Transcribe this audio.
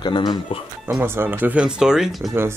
Connais même pas. Comment ça, là? Tu veux faire une story? Tu veux faire une